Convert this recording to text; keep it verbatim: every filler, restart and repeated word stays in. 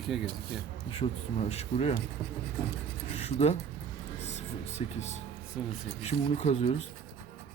Gözüküyor. Şu tutma ışık vuruyor ya. Şu da sıfır sekiz. sıfır sekiz. Şimdi bunu kazıyoruz.